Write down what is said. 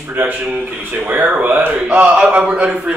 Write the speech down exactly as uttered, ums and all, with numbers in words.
Production. Can you say where or what? Or you... Uh, I, I, work, I do freelance.